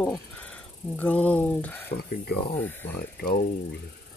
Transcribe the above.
Gold. Fucking gold, mate. Gold.